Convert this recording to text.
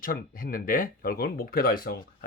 실천했는데 결국은 목표 달성하지